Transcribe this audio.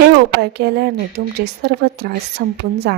हे उपाय केल्याने तुमचे सर्व त्रास संपून जाणार.